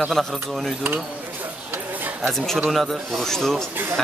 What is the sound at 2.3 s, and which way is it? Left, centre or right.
Speech, centre.